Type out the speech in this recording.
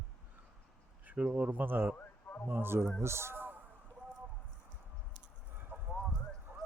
Şöyle orman manzaramız.